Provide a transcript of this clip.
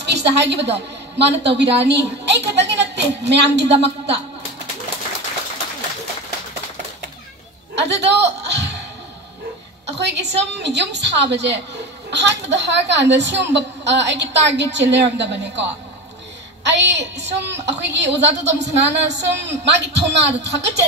ꯁ꯭ꯄꯤꯆꯇ ꯍꯥꯏꯈꯤꯕꯗꯣ ꯃꯥꯅ ꯇꯧꯕꯤꯔꯛꯑꯅꯤ꯫ ꯑꯩ ꯈꯛꯇꯪꯒꯤ ꯅꯠꯇꯦ, ꯃꯌꯥꯝꯒꯤꯗꯃꯛꯇ꯫ ꯑꯗꯨꯗꯣ ꯑꯩꯈꯣꯏꯒꯤ ꯁꯨꯝ ꯌꯨꯝ ꯁꯥꯕꯁꯦ ꯑꯍꯥꯟꯕꯗ ꯍꯥꯏꯔꯀꯥꯟꯗ ꯁꯤꯒꯨꯝꯕ ꯑꯩꯒꯤ ꯇꯥꯔꯒꯦꯠꯁꯦ ꯂꯩꯔꯝꯗꯕꯅꯤꯀꯣ꯫ ꯑꯩ ꯁꯨꯝ ꯑꯩꯈꯣꯏꯒꯤ ꯑꯣꯖꯥ ꯇꯣꯗꯣꯝ ꯁꯅꯥꯅ ꯁꯨꯝ ꯃꯥꯒꯤ ꯊꯧꯅꯥꯗꯣ ꯊꯥꯒꯠꯆ꯫